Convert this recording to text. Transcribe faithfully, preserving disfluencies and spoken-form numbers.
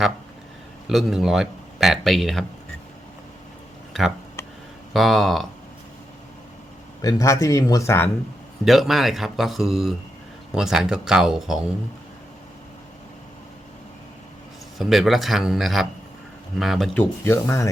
ครับ รุ่นหนึ่งร้อยแปดปีนะครับ ครับ ก็ เป็นพระที่มีมวลสารเยอะมากเลยครับ ก็คือมวลสารเก่าๆของ สมเด็จวัดระฆังนะครับ มาบรรจุเยอะมากเลย